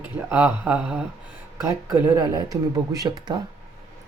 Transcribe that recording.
आ हा हा, काय कलर आला आहे तुम्ही बघू शकता.